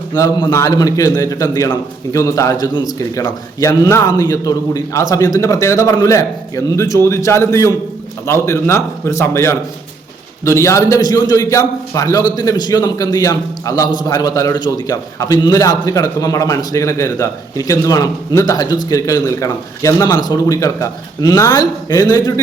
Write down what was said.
4 മണിക്ക് എഴുന്നേറ്റിട്ട് എന്ത് ചെയ്യണം, എനിക്കൊന്ന് തഹജ്ജുദ് നിസ്കരിക്കണം എന്ന ആ നിയ്യത്തോടു കൂടി. ആ സമയത്തിന്റെ പ്രത്യേകത പറഞ്ഞു അല്ലേ, എന്ത് ചോദിച്ചാലും എന്ത് ചെയ്യും, അള്ളാഹു തരുന്ന ഒരു സമയമാണ്. ദുനിയാവിന്റെ വിഷയവും ചോദിക്കാം, പരലോകത്തിന്റെ വിഷയവും നമുക്ക് എന്ത് ചെയ്യാം, അള്ളാഹു സുബ്ഹാനഹു വ തആലയോട് ചോദിക്കാം. അപ്പൊ ഇന്ന് രാത്രി കിടക്കുമ്പോൾ നമ്മുടെ മനസ്സിലിങ്ങനെ കരുതുക, എനിക്ക് എന്ത് വേണം, ഇന്ന് തഹജ്ജുദ് നിസ്കരിക്കാൻ എഴുന്നേൽക്കണം എന്ന മനസ്സോട് കൂടി കിടക്കുക. എന്നാൽ എഴുന്നേറ്റിട്ട്.